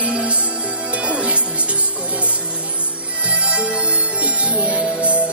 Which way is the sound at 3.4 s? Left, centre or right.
Right.